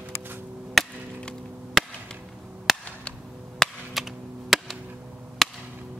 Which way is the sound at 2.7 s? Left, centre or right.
Centre.